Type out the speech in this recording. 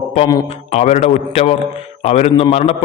ഒപ്പം അവരുടെ ഉറ്റവർ അവരൊന്നും.